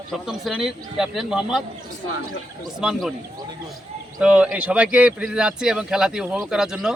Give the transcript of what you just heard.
সপ্তম শ্রেণীর ক্যাপ্টেন মোহাম্মদ উসমান গনি। তো এই সবাইকে প্রীতি জানাচ্ছি এবং খেলাটি উপভোগ করার জন্য।